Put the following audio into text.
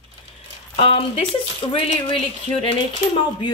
This is really, really cute, and it came out beautiful.